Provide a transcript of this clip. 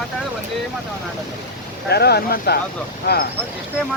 ಮಾತಾಡೋದು ಒಂದೇ ಮಾತು ಅವನು ಆಡೋದು. ಯಾರೋ ಹನುಮಂತ? ಹೌದು. ಎಷ್ಟೇ.